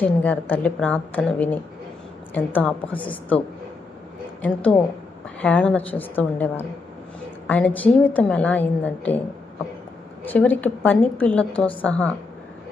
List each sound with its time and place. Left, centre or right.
0.0 s a woman's voice: centre
4.4 s a woman's voice: centre
10.2 s a woman's voice: centre